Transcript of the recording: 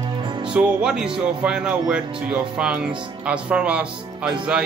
So what is your final word to your fans as far as Isaiah?